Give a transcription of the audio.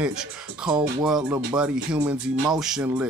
Cold world, little buddy, humans emotionless.